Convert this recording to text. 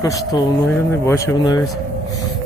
Коштовно, я не бачив навіть.